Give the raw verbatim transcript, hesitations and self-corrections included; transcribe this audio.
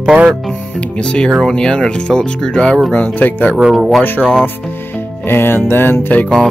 Part. You can see here on the end there's a Phillips screwdriver. We're going to take that rubber washer off and then take off.